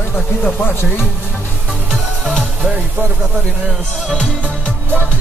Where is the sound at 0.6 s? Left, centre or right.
Left.